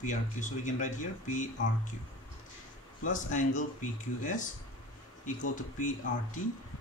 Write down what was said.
PRQ. So we can write here PRQ plus angle PQS equal to PRT.